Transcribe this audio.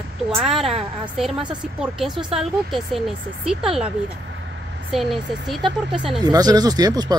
Actuar, a hacer más así, porque eso es algo que se necesita en la vida. Se necesita porque se necesita. Y más en esos tiempos,